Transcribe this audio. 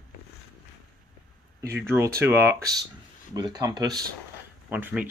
is you draw two arcs with a compass, one from each